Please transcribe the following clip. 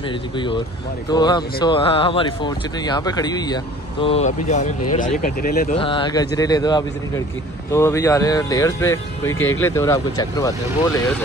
मेरी थी कोई और। तो हम हाँ, हमारी फॉर्च्यूनर यहाँ पे खड़ी हुई है। तो अभी जा रहे हैं लेयर्स। ये गजरे ले दो। हाँ, गजरे ले दो आप इतनी लड़की। तो अभी जा रहे हैं लेयर्स पे, कोई केक लेते हैं और आपको चेक करवाते हैं। वो लेयर्स है।